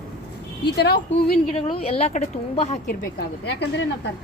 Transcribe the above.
ಈ ಥರ ಹೂವಿನ ಗಿಡಗಳು ಎಲ್ಲ ಕಡೆ ತುಂಬ ಹಾಕಿರಬೇಕಾಗುತ್ತೆ. ಯಾಕಂದರೆ ನಾವು ತರಕಾರಿ.